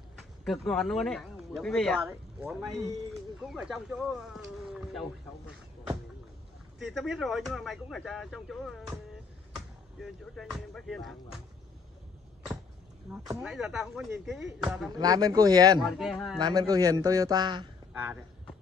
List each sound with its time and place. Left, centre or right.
0.5 s speech: centre
2.0 s speech: centre
6.9 s speech: centre
9.9 s speech: centre
13.1 s a man's voice: centre
15.0 s a man's voice: centre
15.8 s speech: centre
16.3 s a man's voice: centre
17.9 s a man's voice: centre